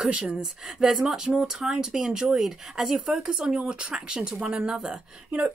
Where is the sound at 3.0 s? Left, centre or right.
Right.